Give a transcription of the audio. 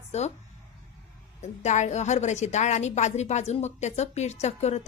डाळ, हरभऱ्याची डाळ आणि बाजरी भाजून मग त्याचं पीठ करत.